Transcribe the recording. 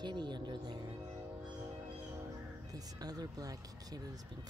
Kitty under there. This other black kitty's been